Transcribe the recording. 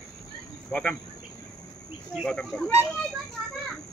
Gautam Gautam Gautam.